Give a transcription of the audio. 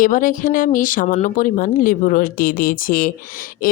এবার এখানে আমি সামান্য পরিমাণ লেবু রস দিয়ে দিয়েছি।